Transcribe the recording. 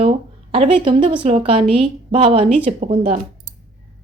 69వ శ్లోకాన్ని భావాన్ని చెప్పుకుందాం.